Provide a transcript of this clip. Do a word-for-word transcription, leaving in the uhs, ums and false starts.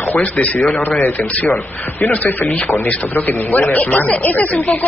Juez decidió la orden de detención. Yo no estoy feliz con esto, creo que ningún Bueno, hermano ese, ese es un poco.